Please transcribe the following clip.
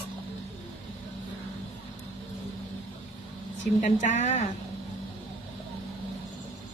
ชิมกันจ้า